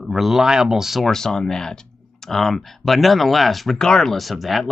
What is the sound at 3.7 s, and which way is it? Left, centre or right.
Speech, centre.